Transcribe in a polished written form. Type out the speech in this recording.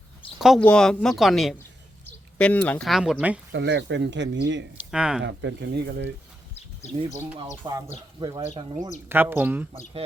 คอกวัวเมื่อก่อนเนี่ยเป็นหลังคาหมดไหม ตอนแรกเป็นแค่นี้ อ่า ครับเป็นแค่นี้ก็เลย ทีนี้ผมเอาฟาร์มไปไว้ทางนู้น ครับผม มันแค